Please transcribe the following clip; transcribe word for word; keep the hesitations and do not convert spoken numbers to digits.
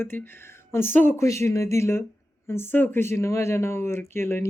होती. आणि सहखुशीनं दिलं आणि सहखुशीनं माझ्या नावावर केलं. आणि.